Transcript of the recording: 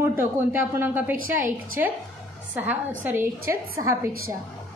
मोठं कोणत्या अपूर्णांकापेक्षा? 1/6, सॉरी, 1/6पेक्षा.